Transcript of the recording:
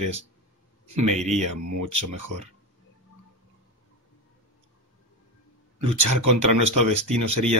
Me iría mucho mejor. Luchar contra nuestro destino sería